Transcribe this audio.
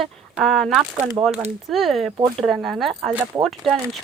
Napkin பால் வந்து போட்டுறாங்க. அதில் போட்டுட்டேன்னு.